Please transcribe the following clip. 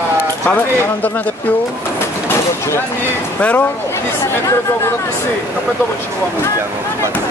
Vabbè, ma non tornate più? Vero? Mettilo dopo così, poi dopo ci proviamo.